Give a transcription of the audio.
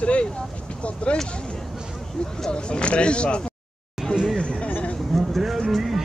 Três. Só três? São três só. André Luiz.